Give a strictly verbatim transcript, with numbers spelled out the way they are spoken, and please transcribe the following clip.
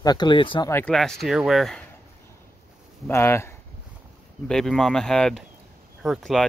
Luckily, it's not like last year where uh, baby mama had her clutch.